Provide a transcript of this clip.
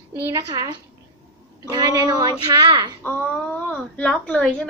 นี้นะคะ ได้แน่นอนค่ะ อ๋อ ล็อกเลยใช่ไหม